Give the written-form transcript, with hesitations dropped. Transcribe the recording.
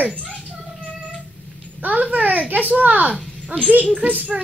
Oliver, guess what? I'm beating Christopher.